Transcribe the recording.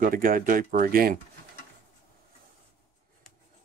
Got to go deeper again.